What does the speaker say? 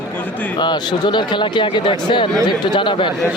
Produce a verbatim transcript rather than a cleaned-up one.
আহ, সুজনের খেলা কি আগে দেখছেন, একটু জানাবেন।